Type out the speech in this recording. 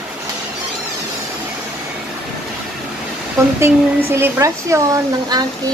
Kunting selebrasyon ng aking